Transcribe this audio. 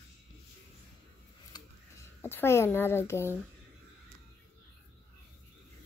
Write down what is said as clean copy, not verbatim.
Let's play another game.